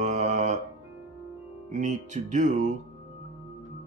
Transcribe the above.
need to do.